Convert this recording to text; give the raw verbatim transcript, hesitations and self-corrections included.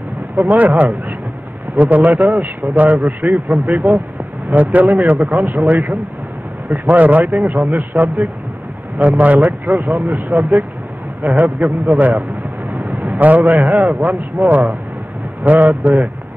Of my house, with the letters that I have received from people uh, telling me of the consolation which my writings on this subject and my lectures on this subject have given to them. How they have once more heard the